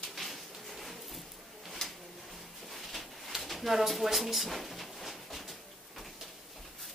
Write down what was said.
На рост 80.